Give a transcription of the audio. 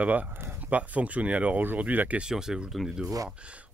Ça va pas fonctionner. Alors aujourd'hui, la question, c'est que je vous donne des devoirs.